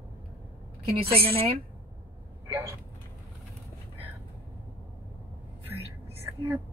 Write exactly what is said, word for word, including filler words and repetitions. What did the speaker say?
Can you say your name?